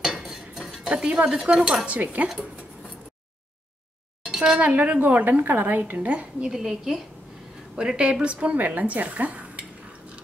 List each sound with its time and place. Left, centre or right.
0.0 s cutlery: centre
0.8 s cutlery: centre
1.9 s speech: right
2.2 s cutlery: centre
4.3 s a sound: centre
4.6 s speech: right
6.5 s cutlery: centre
7.7 s speech: centre